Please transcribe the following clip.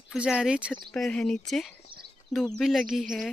पुजारी छत पर है, नीचे धूप भी लगी है।